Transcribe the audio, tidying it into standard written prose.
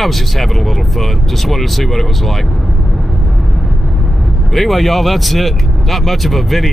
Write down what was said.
I was just having a little fun. Just wanted to see what it was like. But anyway, y'all, that's it. Not much of a video.